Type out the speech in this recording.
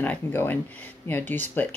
I can go and, you know, do split.